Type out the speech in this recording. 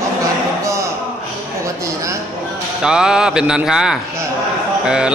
ความดันผมก็ปกตินะ ၸႂ်ႈ ပဵၼ်ၼၼ်ၶႃႈ။ ใช่။